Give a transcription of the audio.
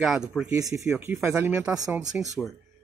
Porque esse fio aqui faz a alimentação do sensor.